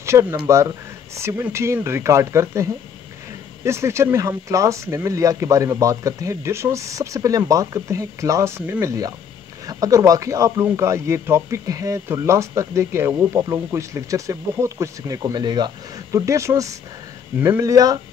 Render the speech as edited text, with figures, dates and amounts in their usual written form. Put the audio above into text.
Lecture number 17 record करते हैं। इस लेक्चर में हम क्लास मेमेलिया के बारे में बात करते हैं। डियर स्टूडेंट्स, सबसे पहले हम बात करते हैं क्लास मेमेलिया। अगर वाकई आप लोगों का ये टॉपिक है तो लास्ट तक देखे, वो आप लोगों को इस लेक्चर से बहुत कुछ सीखने को मिलेगा। तो डियर स्टूडेंट्स, मेमेलिया।